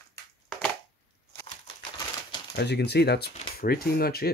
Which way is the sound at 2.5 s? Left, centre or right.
Left.